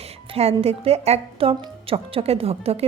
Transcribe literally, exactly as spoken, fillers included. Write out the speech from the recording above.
Fan দেখবে একদম চকচকে ধকধকে।